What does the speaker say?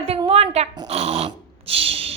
ตึงม่วนกะ